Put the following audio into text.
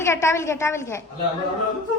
घ्या, टावेल घ्या, टावेल घ्या.